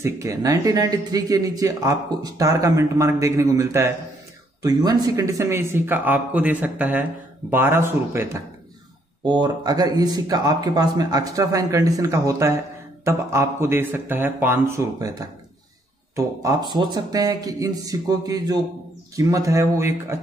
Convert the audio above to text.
सिक्के 1993 के नीचे आपको स्टार का मिंट मार्क देखने को मिलता है। तो यूएनसी कंडीशन में ये सिक्का आपको दे सकता है 1200 रुपए तक। और अगर ये सिक्का आपके पास में extra fine condition का होता है तब आपको दे सकता है 500 रुपए तक। तो आप सोच सकते हैं कि इन सिक्कों की जो कीमत है वो एक।